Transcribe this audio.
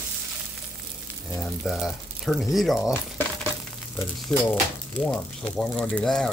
And turn the heat off, but it's still warm. So what I'm going to do now